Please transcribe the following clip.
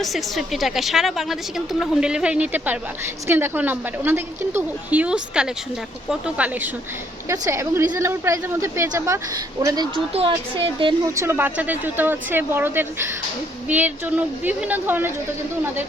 650 টাকা। সারা বাংলাদেশে কিন্তু তোমরা হোম ডেলিভারি নিতে পারবা। স্ক্রিন দেখো নাম্বার। ওনাদেরকে কিন্তু হিউজ কালেকশন, দেখো কত কালেকশন, ঠিক আছে? এবং রিজনেবল প্রাইসের মধ্যে পেয়ে যাবা। ওনাদের জুতো আছে, দেন হচ্ছিলো বাচ্চাদের জুতো আছে, বড়দের বিয়ের জন্য বিভিন্ন ধরনের জুতো কিন্তু ওনাদের।